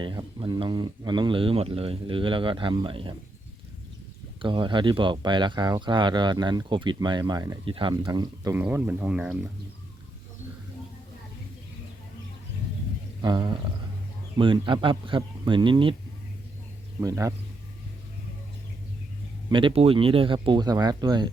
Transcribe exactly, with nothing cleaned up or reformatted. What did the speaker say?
ครับ มันต้องมันต้องรื้อหมดเลยรื้อแล้วก็ทำใหม่ครับ ก็เท่าที่บอกไปราคาคร่าวๆตอนนั้นโควิดใหม่ๆเนี่ยที่ทำทั้งตรงโน้นเป็นห้องน้ำนะ หมื่น up up ครับหมื่นนิดๆหมื่น up ไม่ได้ปูอย่างนี้ด้วยครับ ปูสมาร์ทด้วย